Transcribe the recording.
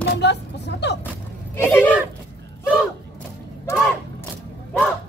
19 1. Insinyur Soekarno.